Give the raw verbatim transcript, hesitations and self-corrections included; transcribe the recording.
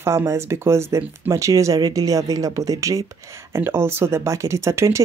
Farmers because the materials are readily available, the drip and also the bucket. It's a twenty.